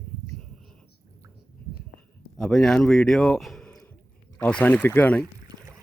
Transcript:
അപ്പോൾ ഞാൻ വീഡിയോ അവസാനിപ്പിക്കുകയാണ്.